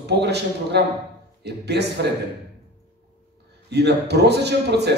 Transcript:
Погрешен програм е безвреден. И на просечен процес.